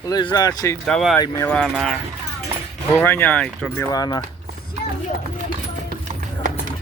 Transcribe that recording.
Лежачий, давай, Мілана. Поганяй то, Мілана.